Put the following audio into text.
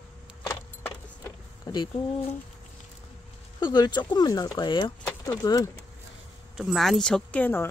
그리고 흙을 조금만 넣을 거예요. 흙을 좀 많이 적게